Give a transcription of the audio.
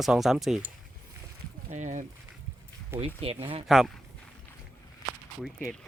2 3 4 ปุ๋ยเกตนะฮะ ครับ ปุ๋ยเกต